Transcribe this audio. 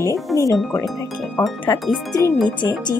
মিলন করে থাকে, অর্থাৎ স্ত্রীর নিচে।